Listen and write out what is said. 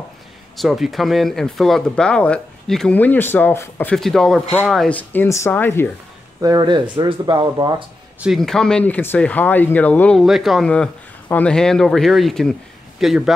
So if you come in and fill out the ballot, you can win yourself a $50 prize inside here. There it is. There's the ballot box. So you can come in, you can say hi, you can get a little lick on the hand over here. You can get your ballot.